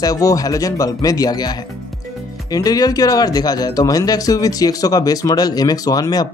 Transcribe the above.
है वो halogen bulb में दिया गया है। इंटीरियर की ओर अगर देखा जाए तो महिंद्रा XUV 3XO का base model MX1 में।